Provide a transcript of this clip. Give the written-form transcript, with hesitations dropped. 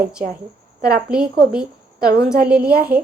आहे. तर आपली ही कोबी तळून झालेली आहे.